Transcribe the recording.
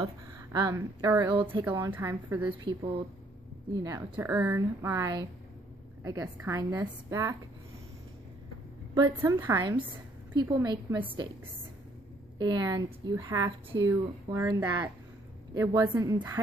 Or it'll take a long time for those people, you know, to earn my, I guess, kindness back. But sometimes people make mistakes, and you have to learn that it wasn't